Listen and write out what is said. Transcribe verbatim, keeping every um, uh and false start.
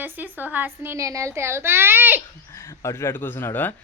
సుహాసిని, నేను వెళ్తే వెళ్తాయి. అటు అటు కూర్చున్నాడు.